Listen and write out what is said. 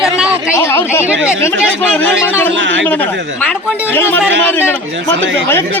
ನಾವು ಕೈ ಮಾಡ್ಕೊಂಡಿವ್ರಿ. ಮತ್ತೆ ವೈಯಕ್ತಿಕ.